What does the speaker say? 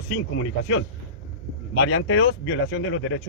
Sin comunicación. Variante 2, violación de los derechos.